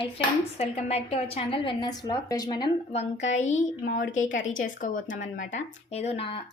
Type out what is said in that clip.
Hi friends, welcome back to our channel Venna's vlog. ఈరోజు మనం వంకాయ మామిడికాయ కర్రీ చేసుకోబోతున్నాం అనమాట. ఏదో నా